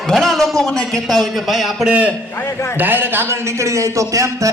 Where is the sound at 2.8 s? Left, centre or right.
Right.